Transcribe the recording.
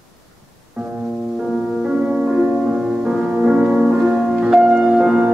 (no speech)